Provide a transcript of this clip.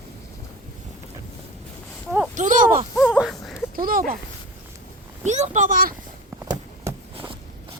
더 넣어봐. 더 넣어봐. 이것 봐봐.